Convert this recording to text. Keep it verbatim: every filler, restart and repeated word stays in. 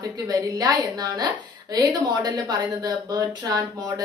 മാർക്കറ്റിൽ വരില്ല എന്നാണ് ഏത് മോഡലിൽ പറയുന്നത്? Bertrand model.